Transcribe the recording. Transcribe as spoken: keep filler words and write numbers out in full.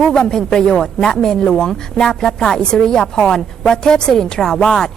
ผู้บำเพ็ญประโยชน์ ณ เมรุหลวง หน้าพระพลาอิสริยาภรณ์วัดเทพศิรินทราวาส